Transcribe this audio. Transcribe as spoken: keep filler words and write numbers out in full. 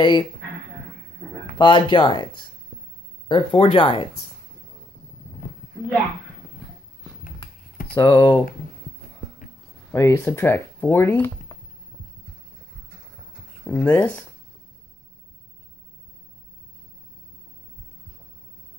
Five giants. Or four giants. Yes. So, we subtract forty from this.